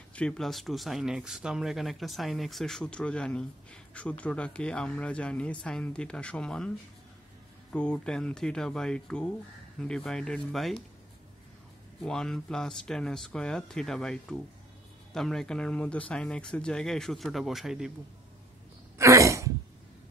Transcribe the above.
3 plus 2 sine x। তো আমরা এখানে একটা সাইন এক্সের সূত্র জানি। সূত্রটাকে আমরা জানি সাইন থিটা সমান 2 tan theta by 2 divided by 1 plus tan square theta by 2। তো আমরা এখানের মধ্যে সাইন এক্সের জায়গায় এই সূত্রটা বসাই দিব।